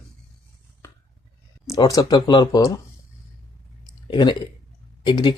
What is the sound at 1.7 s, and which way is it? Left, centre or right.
Speech, centre.